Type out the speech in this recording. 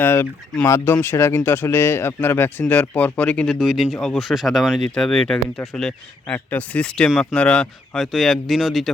মাধ্যম, সেটা কিন্তু আসলে আপনারা ভ্যাকসিন দেওয়ার পরপরই কিন্তু 2 দিন অবশ্যই সাদা পানি দিতে হবে। এটা কিন্তু আসলে একটা সিস্টেম, আপনারা হয়তো একদিনও দিতে।